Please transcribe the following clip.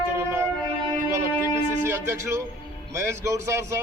ఇవాళ టీపీసీసీ అధ్యక్షుడు మహేష్ గౌడ్ సార్.